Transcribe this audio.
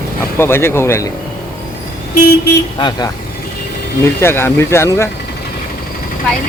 आप्पा भजे खाऊ राहिले. हा का? मिरच्या का? मिरच्या आणू का? पाहिले.